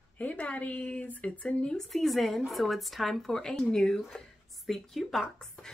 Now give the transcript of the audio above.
Hey baddies, it's a new season, so it's time for a new Sleep Cute box.